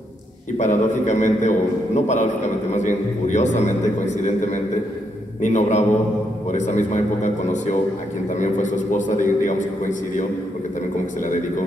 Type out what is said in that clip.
Y paradójicamente, o no paradójicamente, más bien curiosamente, coincidentemente, Nino Bravo por esa misma época conoció a quien también fue su esposa, digamos que coincidió, porque también como que se le dedicó.